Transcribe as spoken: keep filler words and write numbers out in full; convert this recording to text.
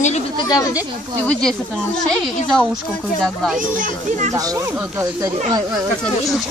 Они любят, когда вот здесь и вот здесь вот он шею и за ушком, когда гладят. Вот здесь вот, да, вот, вот, вот, смотри, ой, ой, ой, смотри.